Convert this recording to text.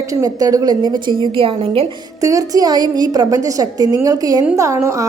മെത്തേഡുകൾ എന്നിവ ചെയ്യുകയാണെങ്കിൽ തീർച്ചയായും ഈ പ്രപഞ്ചശക്തി നിങ്ങൾക്ക് എന്താണോ